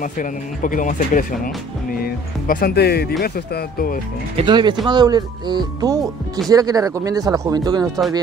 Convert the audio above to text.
Más grande, un poquito más el precio, ¿no? Y bastante diverso está todo esto, ¿no? Entonces, mi estimado Euler, tú quisiera que le recomiendes a la juventud que nos está viendo.